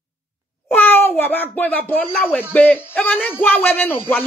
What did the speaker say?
Wa o wa vbe agbọn evba bọ la wẹ gbe. Emwa ne gua wẹ ẹmwẹ ne ọ gualọ.